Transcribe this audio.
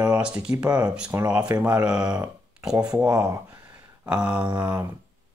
À cette équipe, puisqu'on leur a fait mal trois fois en,